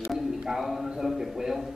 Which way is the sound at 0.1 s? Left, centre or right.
Centre.